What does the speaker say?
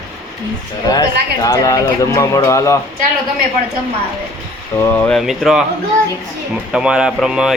સરસ. હાલો હાલો, જમવા મળો, હાલો. ચાલો, તમે પણ જમવા આવે. તો હવે મિત્રો, તમારા પ્રમાણે.